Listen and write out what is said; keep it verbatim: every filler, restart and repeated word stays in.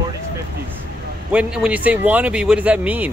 forties, fifties. When, when you say wannabe, what does that mean?